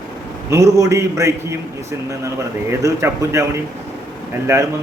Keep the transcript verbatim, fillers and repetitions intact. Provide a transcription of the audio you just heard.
നൂറ് കോടി ബ്രേക്ക് ചെയ്യും ഈ സിനിമ എന്നാണ് പറയുന്നത്. ഏത് ചപ്പും ചവണിയും എല്ലാവരും.